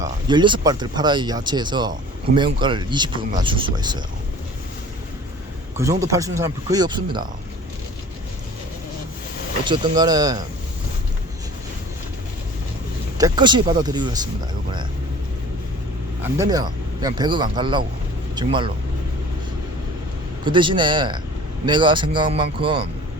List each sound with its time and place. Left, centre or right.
0.0 s speech: centre
5.7 s speech: centre
9.6 s speech: centre
13.1 s speech: centre
16.2 s speech: centre
20.4 s speech: centre